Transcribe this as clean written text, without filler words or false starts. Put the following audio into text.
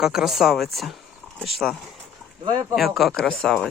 Яка красавиця пішла. Давай я помогу. Яка красавиця.